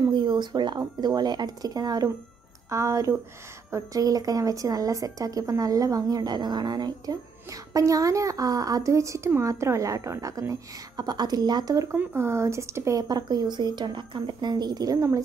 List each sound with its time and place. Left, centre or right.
0.0 s speech: right
2.7 s speech: right
7.4 s speech: right
10.5 s speech: right
11.9 s speech: right
13.1 s speech: right